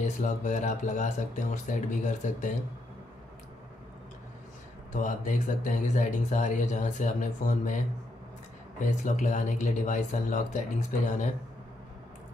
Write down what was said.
Face lock वगैरह आप लगा सकते हैं और सेट भी कर सकते हैं। तो आप देख सकते हैं कि सेटिंग्स आ रही है, जहाँ से अपने फ़ोन में फेस लॉक लगाने के लिए device unlock settings पे जाना है।